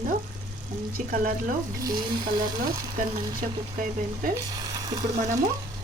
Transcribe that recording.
మంచి కలర్లో, గ్రీన్ కలర్లో చికెన్ మంచిగా కుక్ అయిపోయింది ఫ్రెండ్స్. ఇప్పుడు మనము